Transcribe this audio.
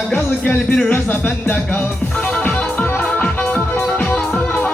Kal gel biraz da bende kal.